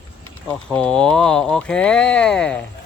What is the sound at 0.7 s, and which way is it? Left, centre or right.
A woman's voice, centre.